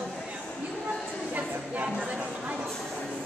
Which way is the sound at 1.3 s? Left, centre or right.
Right.